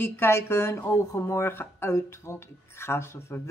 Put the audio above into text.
Die kijken hun ogen morgen uit, want ik ga ze verwennen.